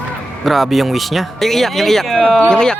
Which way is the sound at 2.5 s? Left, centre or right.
Centre.